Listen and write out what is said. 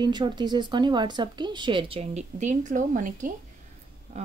Screen shot తీసేసుకొని వాట్సాప్కి share చేయండి. దీంట్లో మనకి